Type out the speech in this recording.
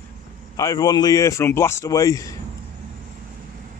Hi everyone, Lee here from Blastaway.